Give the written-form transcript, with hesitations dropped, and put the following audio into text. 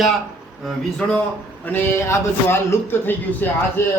વીંઝણો અને આ બધું હાલ લુપ્ત થઈ ગયું છે. આજે.